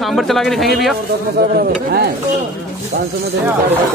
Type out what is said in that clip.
सांभर चला के दिखाएंगे भैया।